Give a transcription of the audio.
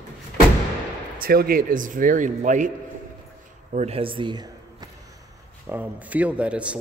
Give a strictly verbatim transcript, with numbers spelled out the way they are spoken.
Tailgate is very light, or it has the um, feel that it's